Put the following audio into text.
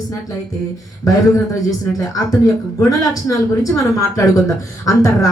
చూసినట్లయితే, బైబిల్ గ్రంథంలో చూసినట్లయితే అతని యొక్క గుణ లక్షణాల గురించి మనం మాట్లాడుకుందాం. అంత.